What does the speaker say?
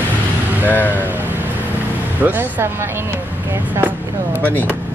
Nah, terus sama ini kayak salad gitu loh. Apa nih?